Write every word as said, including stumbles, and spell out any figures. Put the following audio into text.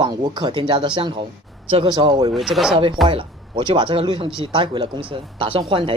无可添加的摄像头。这个时候我以为这个设备坏了，我就把这个录像机带回了公司，打算换台。